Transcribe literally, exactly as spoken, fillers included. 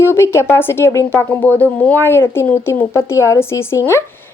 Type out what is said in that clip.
Cubic capacity அப்படின்னு பார்க்கும்போது மூவாயிரத்தி நூற்றி முப்பத்தி ஆறு சிசிங்க.